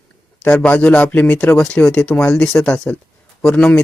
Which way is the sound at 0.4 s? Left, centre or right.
Left.